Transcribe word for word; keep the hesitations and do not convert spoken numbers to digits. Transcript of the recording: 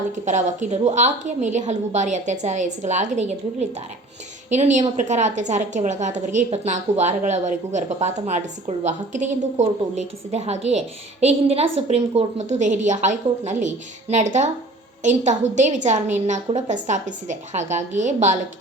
ಬಾಲಕಿ ಪರ ವಕೀಲರು ಆಕೆಯ ಮೇಲೆ ಹಲವು ಬಾರಿ ಅತ್ಯಾಚಾರ ಎಸಗಲಾಗಿದೆ ಎಂದು ಹೇಳಿದ್ದಾರೆ. ಇನ್ನು ನಿಯಮ ಪ್ರಕಾರ ಅತ್ಯಾಚಾರಕ್ಕೆ ಒಳಗಾದವರಿಗೆ ಇಪ್ಪತ್ನಾಲ್ಕು ವಾರಗಳವರೆಗೂ ಗರ್ಭಪಾತ ಮಾಡಿಸಿಕೊಳ್ಳುವ ಹಕ್ಕಿದೆ ಎಂದು ಕೋರ್ಟ್ ಉಲ್ಲೇಖಿಸಿದೆ. ಹಾಗೆಯೇ ಈ ಹಿಂದಿನ ಸುಪ್ರೀಂ ಕೋರ್ಟ್ ಮತ್ತು ದೆಹಲಿಯ ಹೈಕೋರ್ಟ್ನಲ್ಲಿ ನಡೆದ ಇಂತಹುದೇ ವಿಚಾರಣೆಯನ್ನ ಕೂಡ ಪ್ರಸ್ತಾಪಿಸಿದೆ. ಹಾಗಾಗಿಯೇ ಬಾಲಕಿ.